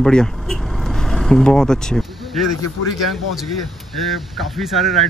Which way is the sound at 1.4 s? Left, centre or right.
Centre.